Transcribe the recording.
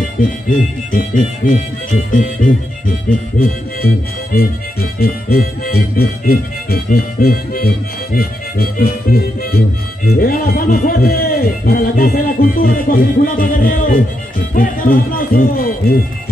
Venga la palma fuerte para la Casa de la Cultura de Cuajinicuilapa, Guerrero. Fuerte los aplausos.